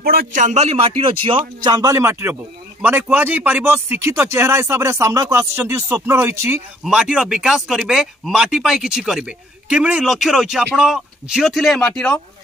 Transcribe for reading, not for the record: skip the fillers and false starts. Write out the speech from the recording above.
ଆପଣ ଚାନ୍ଦବାଲି ମାଟିର ଝିଅ, ଚାନ୍ଦବାଲି ମାଟିର ବୋହୂ, ମାନେ କୁହାଯାଇ ପାରିବ ଶିକ୍ଷିତ ଚେହେରା ହିସାବରେ ସାମ୍ନାକୁ ଆସିଛନ୍ତି। ସ୍ୱପ୍ନ ରହିଛି ମାଟିର ବିକାଶ କରିବେ, ମାଟି ପାଇଁ କିଛି କରିବେ। କିଭଳି ଲକ୍ଷ୍ୟ ରହିଛି? ଆପଣ ଝିଅ ଥିଲେ ମାଟିର।